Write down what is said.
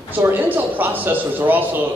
So our Intel processors are also